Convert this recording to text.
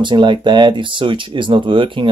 Something like that. If switch is not working.